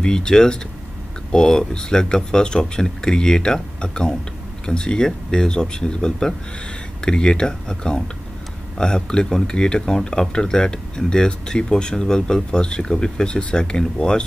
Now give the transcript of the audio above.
We just or select the first option, create a account. You can see here there is option is available, create a account. I have clicked on create account. After that, there's three portions available. First, recovery phrase, second, watch.